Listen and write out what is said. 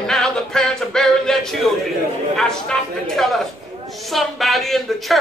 Now the parents are burying their children. I stopped to tell us somebody in the church.